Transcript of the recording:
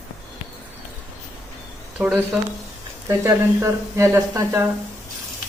थोडंसं. त्याच्यानंतर ह्या लसणाच्या.